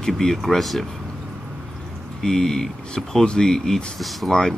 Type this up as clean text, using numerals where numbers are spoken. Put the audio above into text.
Can be aggressive. He supposedly eats the slime.